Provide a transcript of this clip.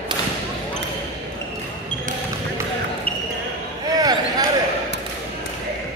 Yeah, we had it.